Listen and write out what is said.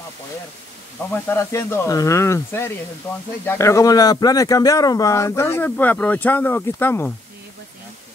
A poder. Vamos a estar haciendo series, entonces ya. Pero como los planes cambiaron, va, entonces pues aprovechando, aquí estamos. Sí, pues sí.